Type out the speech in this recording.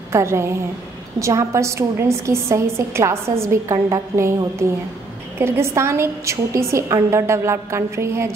कर रहे हैं, जहां पर स्टूडेंट्स की सही से क्लासेस भी कंडक्ट नहीं होती हैं। किर्गिस्तान एक छोटी सी under developed country है।